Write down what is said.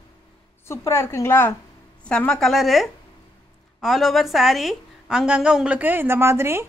சூப்பராக இருக்குங்களா? செம்ம colour. All over saree அங்கங்கே உங்களுக்கு இந்த மாதிரி.